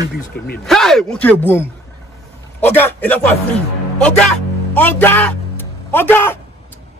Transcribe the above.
This to me. Hey, nwoke egbuo m. Oga, ịnakwa free. Oga, Oga, Oga.